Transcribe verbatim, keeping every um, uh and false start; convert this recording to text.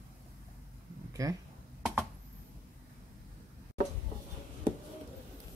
Okay.